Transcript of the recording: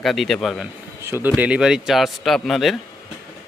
দিতে পারবেন। শুধু ডেলিভারি চার্জটা আপনাদের।